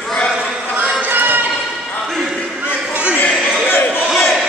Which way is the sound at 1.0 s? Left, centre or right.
Right.